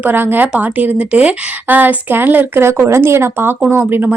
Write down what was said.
போகிறாங்க. பாட்டி இருந்துட்டு ஸ்கேனில் இருக்கிற குழந்தைய நான் பார்க்கணும் அப்படின்ற மாதிரி.